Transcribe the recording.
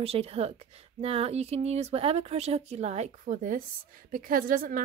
Crocheted hook. Now you can use whatever crochet hook you like for this, because it doesn't matter.